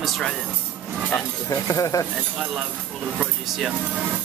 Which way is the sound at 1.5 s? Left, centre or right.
Left.